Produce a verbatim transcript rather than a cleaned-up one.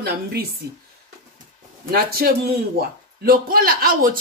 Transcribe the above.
Na mbisi natie mungwa lokola awa.